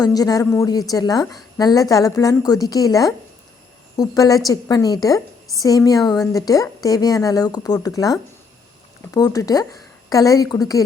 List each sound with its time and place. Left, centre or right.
0.0 s a woman's voice: centre